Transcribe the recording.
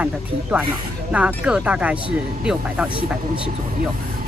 的堤段哦，那各大概是600到700公尺左右。